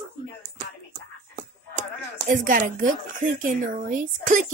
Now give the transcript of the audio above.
It's got a good clicking noise.